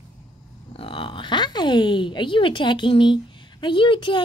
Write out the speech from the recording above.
Oh, hi. Are you attacking me? Are you attacking?